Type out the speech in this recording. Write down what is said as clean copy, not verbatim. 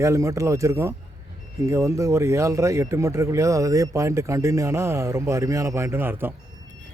7 மீட்டரில் வச்சுருக்கோம். இங்கே வந்து ஒரு 7.5 8 மீட்டருக்குள்ளேயாவது அதே பாயிண்ட்டு கண்டினியூ ஆனால் ரொம்ப அருமையான பாயிண்ட்டுன்னு அர்த்தம்.